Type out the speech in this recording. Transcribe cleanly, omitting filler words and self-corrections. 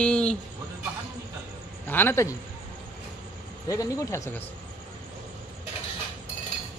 हाँ ना जी, ये नहीं गोठिया सकस।